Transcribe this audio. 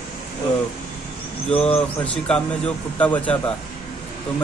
जो फर्शी काम में जो पुट्टा बचा था तो मैं।